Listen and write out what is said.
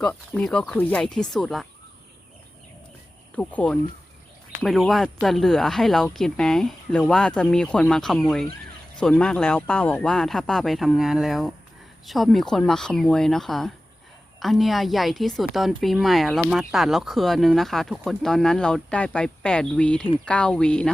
ก็นี่ก็คือใหญ่ที่สุดละ ทุกคน ไม่รู้ว่าจะเหลือให้เรากินไหมหรือว่าจะมีคนมาขโมย ส่วนมากแล้วป้าบอกว่าถ้าป้าไปทำงานแล้ว ชอบมีคนมาขโมยนะคะ อันเนี้ยใหญ่ที่สุดตอนปีใหม่อะเรามาตัดแล้วเครือหนึ่งนะคะ ทุกคนตอนนั้นเราได้ไป8หวีถึง9หวีนะ